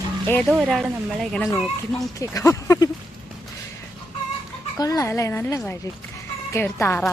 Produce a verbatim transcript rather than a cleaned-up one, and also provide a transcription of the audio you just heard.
ഏതോ ഒരാൾ നമ്മളെ ഇങ്ങനെ നോക്കി നോക്കിയൊക്കെ. കൊള്ളാം അല്ലേ? നല്ല വഴി ഒക്കെ ഒരു താറാവ്.